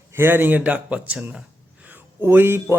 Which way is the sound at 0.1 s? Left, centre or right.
Right.